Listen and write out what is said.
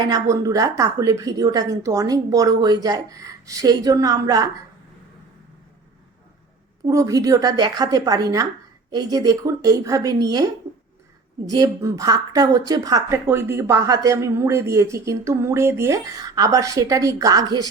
না বন্ধুরা, তাহলে ভিডিওটা কিন্তু অনেক বড় হয়ে যায়, সেই জন্য আমরা পুরো ভিডিওটা দেখাতে পারি না। এই যে দেখুন, এইভাবে নিয়ে যে ভাগটা হচ্ছে, ভাগটাকে ওই দিকে বাঁ হাতে আমি মুড়ে দিয়েছি, কিন্তু মুড়ে দিয়ে আবার সেটারই গা ঘেঁষে।